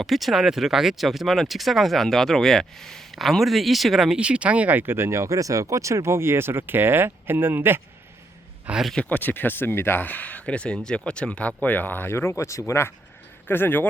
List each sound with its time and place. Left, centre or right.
0.0 s speech: centre
4.2 s speech: centre; by 7.8 s right
9.0 s speech: left
13.5 s speech: left